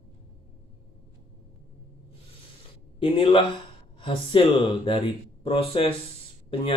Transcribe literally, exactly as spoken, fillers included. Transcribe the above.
Inilah hasil dari proses penyadapan.